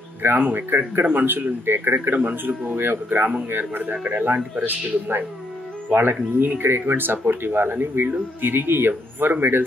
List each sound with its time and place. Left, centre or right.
0.2 s speech: right
2.7 s speech: right
8.4 s speech: right